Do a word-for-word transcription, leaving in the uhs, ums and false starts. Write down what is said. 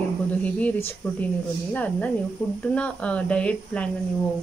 ಇರ್ಬೋದು, heavy rich protein ಇರೋದ್ರಿಂದ ಅದನ್ನ ನೀವು ಫುಡ್ನ ಡಯಟ್ ಪ್ಲ್ಯಾನ್ನ ನೀವು.